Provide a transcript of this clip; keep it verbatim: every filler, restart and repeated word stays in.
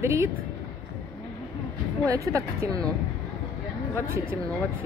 Мадрид. Ой, а что так темно? Вообще темно, вообще.